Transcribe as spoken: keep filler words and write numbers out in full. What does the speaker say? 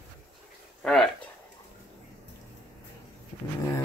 All right.